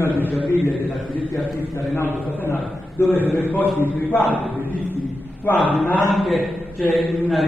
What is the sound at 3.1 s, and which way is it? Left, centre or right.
Speech, left.